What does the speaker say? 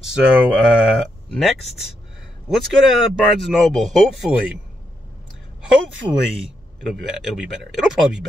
So next, let's go to Barnes & Noble. Hopefully it'll be better. It'll probably be better.